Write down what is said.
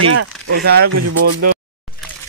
वो सारा कुछ बोल दो।